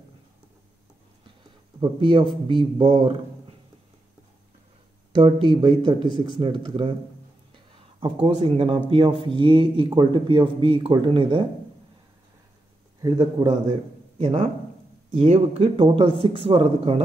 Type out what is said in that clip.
இப்போ P of B bar 30 by 36ன்னு எடுத்துக்கிறேன். Of course இங்கே நான் P of A equal to P of B equal டுன்னு இதை எழுதக்கூடாது. ஏன்னா ஏவுக்கு டோட்டல் 6 வர்றதுக்கான.